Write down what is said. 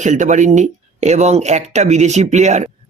খেলতে পারেননি এবং একটা বিদেশি প্লেয়ার।